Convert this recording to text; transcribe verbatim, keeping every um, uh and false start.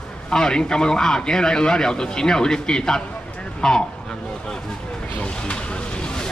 啊，予恁感觉讲啊，今日来蚵仔寮就真正有彼个价值，吼。